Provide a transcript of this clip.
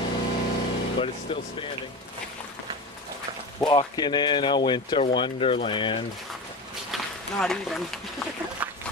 But it's still standing. Walking in a winter wonderland. Not even.